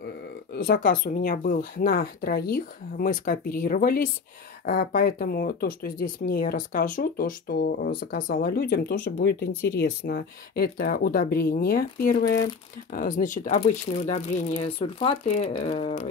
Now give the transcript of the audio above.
Заказ у меня был на троих, мы скооперировались, поэтому то, что здесь мне я расскажу, то, что заказала людям, тоже будет интересно. Это удобрение первое, значит, обычное удобрение, сульфаты.